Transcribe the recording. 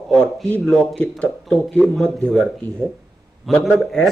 और P block के तत्वों के मध्यवर्ती है। मतलब